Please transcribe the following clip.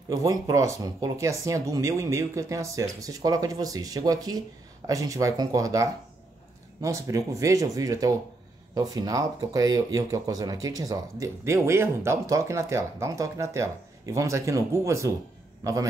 Eu vou em próximo, coloquei a senha do meu e-mail que eu tenho acesso. Vocês colocam de vocês. Chegou aqui, a gente vai concordar. Não se preocupe, veja o vídeo até o final, porque qualquer erro que ocasiona aqui, a gente resolve. Deu erro, dá um toque na tela, dá um toque na tela. E vamos aqui no Google Azul, novamente.